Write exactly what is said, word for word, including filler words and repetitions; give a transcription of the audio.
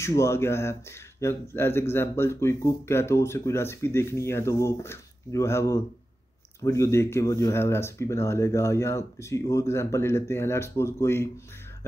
Issue आ गया है, या एज एग्जांपल कोई कुक है तो उसे कोई रेसिपी देखनी है तो वो जो है वो वीडियो देख के वो जो है रेसिपी बना लेगा। या किसी और एग्जांपल ले लेते हैं, let's suppose कोई।